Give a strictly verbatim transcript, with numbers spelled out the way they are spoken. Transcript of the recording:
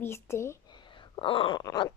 ¿Viste? Oh,